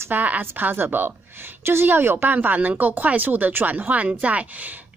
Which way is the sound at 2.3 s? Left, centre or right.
Right.